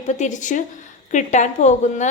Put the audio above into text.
തിരിച്ചു കിട്ടാൻ പോകുന്ന.